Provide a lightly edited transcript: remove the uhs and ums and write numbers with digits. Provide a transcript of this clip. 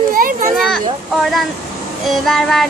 Sana oradan ver ver.